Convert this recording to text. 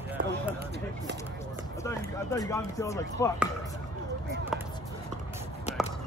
I thought you got me too. I was like, fuck.